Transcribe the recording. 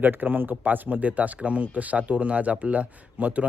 गट क्रमांक 5मध्ये तास क्रमांक 7वरून आज आपला मथुरा.